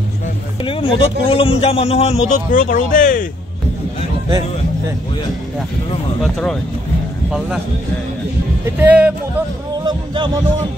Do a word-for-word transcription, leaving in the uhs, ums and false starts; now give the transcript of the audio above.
মদত কৰিবলৈ মন যা মানুহৰ মদত কৰিব পাৰো দেই। এ এ পাত্র পাল্লা। এতে মদত কৰিবলৈ মন যা মানুহৰ।